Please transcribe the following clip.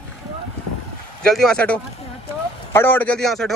जल्दी वहां से हटो, हटो हटो जल्दी यहाँ से हटो।